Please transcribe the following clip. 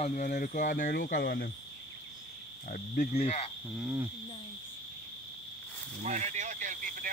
One of the ordinary local one them. A big leaf. Yeah. Nice. Man, the hotel people, they.